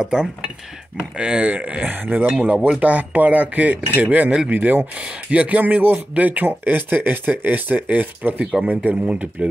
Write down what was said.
Le damos la vuelta para que se vea en el video. Y aquí, amigos, de hecho, este es prácticamente el múltiple.